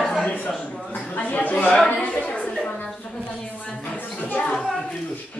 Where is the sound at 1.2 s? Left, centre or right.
Left.